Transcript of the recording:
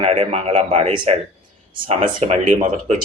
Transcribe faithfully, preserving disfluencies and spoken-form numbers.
నాడే మంగళం పాడేశాడు. సమస్య మళ్ళీ మొదటికొచ్చింది.